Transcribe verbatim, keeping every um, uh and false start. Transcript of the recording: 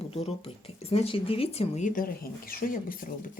Буду робити. Значить, дивіться, мої дорогенькі, що я буду робити.